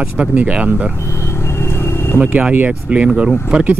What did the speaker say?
आज तक नहीं गया अंदर, तो मैं क्या ही एक्सप्लेन करूं। पर किसी